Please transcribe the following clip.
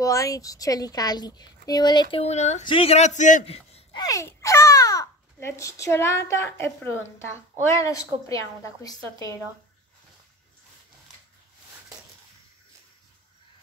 Buoni ciccioli caldi. Ne volete uno? Sì, grazie. Ehi, no! La cicciolata è pronta. Ora la scopriamo da questo telo.